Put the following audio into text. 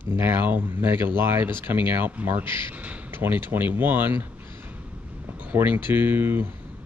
Now Mega Live is coming out March 2021. According to